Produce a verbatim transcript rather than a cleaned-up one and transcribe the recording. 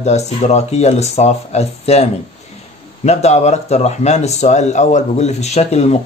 استدراكية للصف الثامن. نبدأ على بركة الرحمن. السؤال الأول بيقول لي في الشكل.